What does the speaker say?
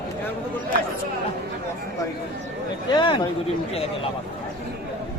দেখছেন?